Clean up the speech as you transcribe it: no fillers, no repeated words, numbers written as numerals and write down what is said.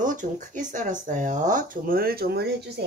좀 크게 썰었어요. 조물조물 해주세요.